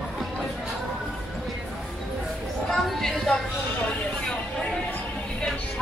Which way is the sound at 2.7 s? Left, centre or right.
Centre.